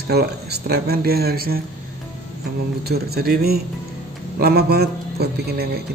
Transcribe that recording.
Kalau stripe kan dia harusnya membujur. Jadi ini lama banget buat bikin yang kayak gini.